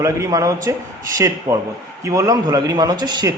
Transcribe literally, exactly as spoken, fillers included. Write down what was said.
ধৌলাগিরি মানে হচ্ছে শ্বেত পর্বত। কি বললাম? ধৌলাগিরি মানে হচ্ছে শ্বেত।